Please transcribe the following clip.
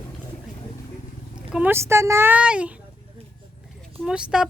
Kumusta, Nay? Kumusta?